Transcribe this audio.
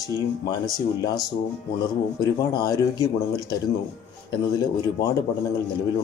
മാനസിക ഉല്ലാസവും ഉണർവും ഒരുപാട് ആരോഗ്യ ഗുണങ്ങൾ തരുന്നു എന്നതിൽ ഒരുപാട് പഠനങ്ങൾ നിലവിലുണ്ട്.